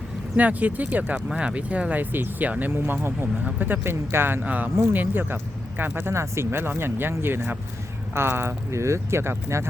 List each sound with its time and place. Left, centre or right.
0.3 s speech: right
1.3 s speech: centre; by 4.4 s right
4.4 s speech: right